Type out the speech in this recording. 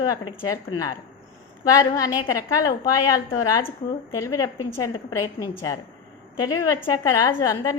అక్కడికి చేరుకున్నారు. వారు అనేక రకాల ఉపాయాలతో రాజుకు తెలివి రప్పించేందుకు ప్రయత్నించారు. తెలివి వచ్చాక రాజు అందరినీ.